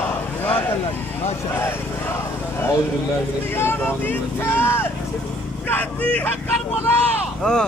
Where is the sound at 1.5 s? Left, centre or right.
Left.